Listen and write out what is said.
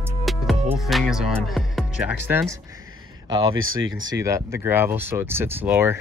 The whole thing is on jackstands. Obviously you can see that the gravel, so it sits lower.